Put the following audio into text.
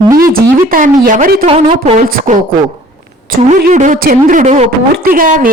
నీ జీవితాన్ని ఎవరితోనూ పోల్చుకోకు. సూర్యుడు చంద్రుడు పూర్తిగా.